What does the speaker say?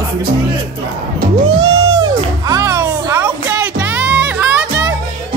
Woo! Oh, okay, dang, Audrey.